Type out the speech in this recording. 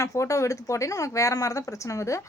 Photo எடுத்து போட்டேன்னா உனக்கு வேறு மாதிரி தான் பிரச்சனை வரும்.